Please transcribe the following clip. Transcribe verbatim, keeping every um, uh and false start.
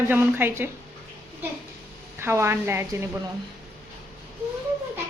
जामून खायचे. खावा आणलाय आजीने बनवून.